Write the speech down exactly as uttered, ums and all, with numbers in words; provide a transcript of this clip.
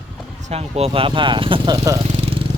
ช่างกลัวฟ้าผ่า